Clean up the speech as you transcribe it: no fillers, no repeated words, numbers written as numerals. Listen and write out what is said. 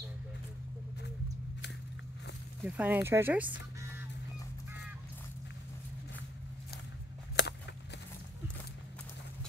You find any treasures?